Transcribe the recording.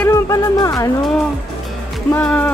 Naman pala.